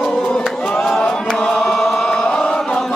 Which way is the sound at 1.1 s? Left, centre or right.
Centre.